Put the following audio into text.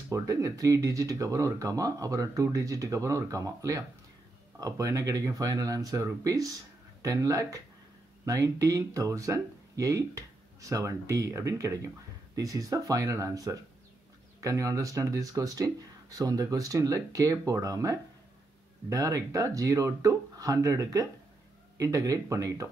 போட்டு இங்கே 3 டிஜிட்டுக்கு அப்புறம் ஒரு கமா, அப்புறம் 2 டிஜிட்டுக்கு அப்புறம் ஒரு கமா இல்லையா? அப்போ என்ன கிடைக்கும்? Final answer ₹10,19,870 அப்படின்னு கிடைக்கும். This is the final answer. Can you understand this question? So அந்த கொஸ்டினில் கே போடாமல் டைரெக்டாக 0 to 100க்கு இன்டகிரேட் பண்ணிக்கிட்டோம்.